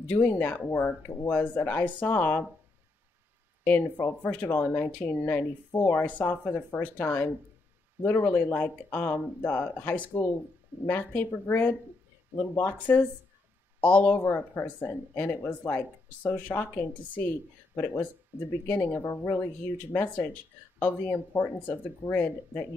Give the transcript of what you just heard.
Doing that work was that I saw first of all, in 1994, I saw for the first time, literally like the high school math paper grid, little boxes all over a person. And it was like so shocking to see, but it was the beginning of a really huge message of the importance of the grid that